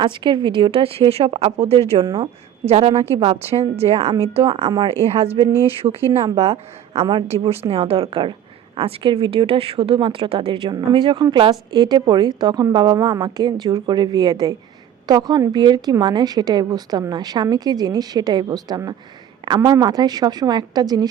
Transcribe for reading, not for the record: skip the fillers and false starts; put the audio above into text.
আজকের ভিডিওটা সেসব আপুদের জন্য যারা নাকি ভাবছেন যে আমি তো আমার এই হাজবেন্ড নিয়ে সুখী না বা আমার ডিভোর্স নেওয়া দরকার। আজকের ভিডিওটা শুধুমাত্র তাদের জন্য। আমি যখন ক্লাস 8-এ পড়ি তখন বাবা মা আমাকে জোর করে বিয়ে দেয়। তখন বিয়ের কি মানে সেটাই বুঝতাম না, স্বামী কি জিনিস সেটাই বুঝতাম না। আমার মাথায় সবসময় একটা জিনিস।